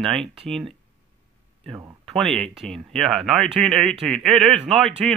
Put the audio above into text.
2018. Yeah, 1918. It is 19.